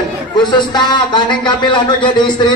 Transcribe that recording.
Khususna ka Neng Kamila nu jadi istri.